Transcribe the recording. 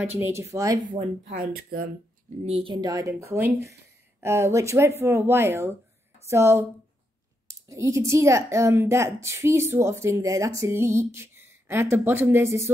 1985 £1 leek and Diadem coin, which went for a while. So you can see that that tree sort of thing there, that's a leek, and at the bottom there's this